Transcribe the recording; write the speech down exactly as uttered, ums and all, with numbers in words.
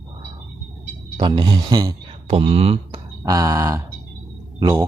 ตอนนี้ ผมอ่า โหล